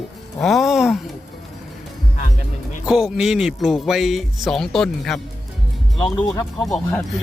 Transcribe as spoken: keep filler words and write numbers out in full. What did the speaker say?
อ๋อ ห่างกันหนึ่งเมตร โคกนี้นี่ปลูกไว้สองต้นครับ ลองดูครับเขาบอกว่า